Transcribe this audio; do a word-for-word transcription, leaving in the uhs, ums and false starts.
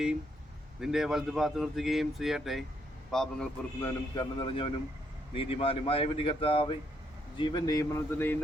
നിന്റെ വലതുഭാഗത്ത് നിർത്തുകയും ചെയ്യട്ടെ. പാപങ്ങൾ പൊറുക്കുന്നവനും കരുണ നിറഞ്ഞവനും നീതിമാനുമായ വിധികർത്താവേ, ജീവന്റെയും മരണത്തിന്റെയും.